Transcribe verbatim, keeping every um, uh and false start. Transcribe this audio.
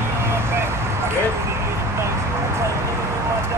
Good.